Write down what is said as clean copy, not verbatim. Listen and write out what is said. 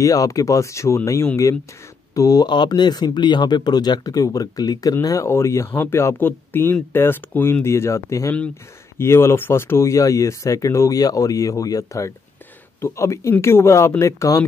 ये आपके पास शो नहीं होंगे। तो आपने सिंपली यहाँ पे प्रोजेक्ट के ऊपर क्लिक करना है और यहाँ पे आपको 3 टेस्ट कॉइन दिए जाते हैं। ये वाला फर्स्ट हो गया, ये सेकंड हो गया और ये हो गया थर्ड। तो अब इनके ऊपर आपने काम